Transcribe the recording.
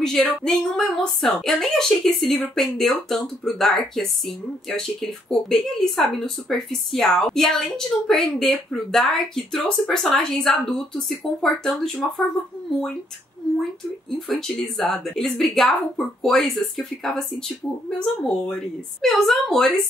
Me gerou nenhuma emoção. Eu nem achei que esse livro pendeu tanto pro dark assim. Eu achei que ele ficou bem ali, sabe, no superficial. E além de não pender pro dark, trouxe personagens adultos se comportando de uma forma muito, muito infantilizada. Eles brigavam por coisas que eu ficava assim, tipo, meus amores, meus amores,